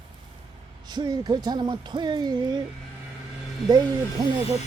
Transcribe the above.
휴일 그렇지 않으면 토요일 내일 보내고.